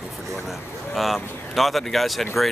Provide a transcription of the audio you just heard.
For doing that. No, I thought the guys had great.